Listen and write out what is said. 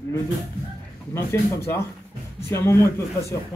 Le dos. Ils maintiennent comme ça. Si à un moment ils peuvent passer leur